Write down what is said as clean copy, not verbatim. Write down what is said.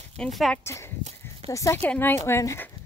In fact, the second night when